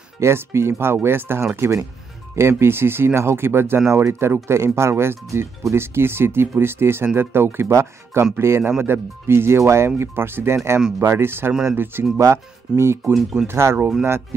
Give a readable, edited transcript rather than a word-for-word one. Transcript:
SP Imphal waste हंगलखिबनी। MPCC ना हौखिबा जनवरी 6 Imphal waste police की city police station दा तौखिबा कंप्लेन अमदा BJYM की प्रेसिडेंट M बारिश शर्मा लुचिंगबा मी 20-30 रोमना।